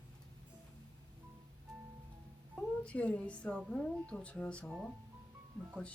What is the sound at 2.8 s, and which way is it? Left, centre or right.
A woman's voice, centre.